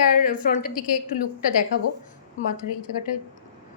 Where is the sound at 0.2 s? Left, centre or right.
Left.